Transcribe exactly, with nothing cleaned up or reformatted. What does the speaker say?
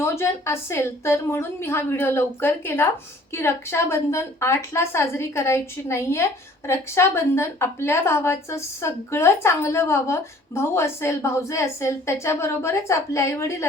नियोजन असेल तर म्हणून मी हा व्हिडिओ लवकर केला की रक्षाबंधन आठला साजरी करायची नाही आहे. रक्षाबंधन आपल्या भावाचं सगळं चांगलं व्हावं, भाऊ असेल, भाऊजे असेल, त्याच्याबरोबरच आपले आईवडील.